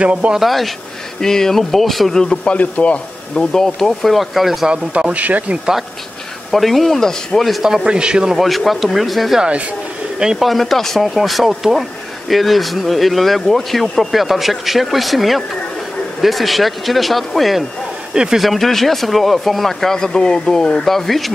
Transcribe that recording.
Uma abordagem e no bolso do paletó do autor foi localizado um talão de cheque intacto, porém uma das folhas estava preenchida no valor de R$ 4.200. Em parlamentação com esse autor, ele alegou que o proprietário do cheque tinha conhecimento desse cheque e tinha deixado com ele. E fizemos diligência, fomos na casa da vítima.